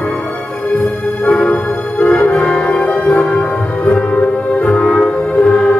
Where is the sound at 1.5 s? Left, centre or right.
Left.